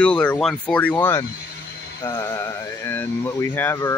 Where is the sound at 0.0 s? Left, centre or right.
Centre.